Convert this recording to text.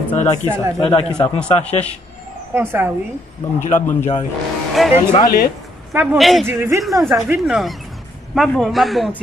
Salad a kisa? Salad a kisa? Konsa chèch? Konsa wi. Banm, l ap ban m dyare. Ale, ale. M ap ba w ti diri. Vin non, za, vin non. M ap ba w ti.